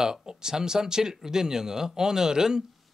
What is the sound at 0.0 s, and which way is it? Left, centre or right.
Speech, centre.